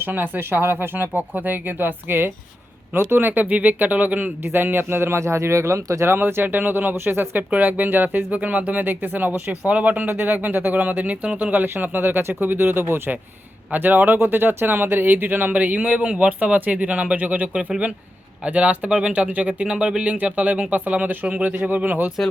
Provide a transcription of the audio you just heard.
আছে সাহারা ফ্যাশনের পক্ষ থেকে কিন্তু আজকে নতুন একটা বিবেক ক্যাটালগের ডিজাইন নিয়ে আপনাদের মাঝে হাজির হয়ে গেলাম। তো যারা আমাদের চ্যানেলটা নতুন, অবশ্যই সাবস্ক্রাইব করে রাখবেন। যারা ফেসবুকের মাধ্যমে দেখতেছেন, অবশ্যই ফলো বাটনটা দিয়ে রাখবেন, যাতে করে আমাদের নিত্য নতুন কালেকশন আপনাদের কাছে খুবই দ্রুত পৌঁছায়। আর যারা অর্ডার করতে চাচ্ছেন, আমাদের এই দুইটা নাম্বারে ইমো এবং হোয়াটসঅ্যাপ আছে, এই দুইটা নাম্বারে যোগাযোগ করে ফেলবেন। আর যারা আসতে পারবেন, চাঁদনি চকের 3 নম্বর বিল্ডিং, চারতলা এবং পাঁচতলা আমাদের শোরুমগুলোতে এসে পড়বেন। হোলসেল।